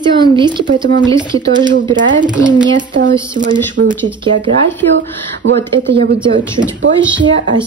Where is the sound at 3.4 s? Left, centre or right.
Right.